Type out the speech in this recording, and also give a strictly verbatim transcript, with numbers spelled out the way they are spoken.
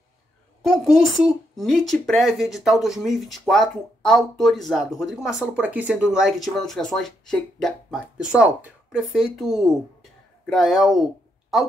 Concurso NitPrev Edital dois mil e vinte e quatro autorizado. Rodrigo Marcelo por aqui, sendo um like, ativa as notificações, chega mais. Pessoal, o prefeito Grael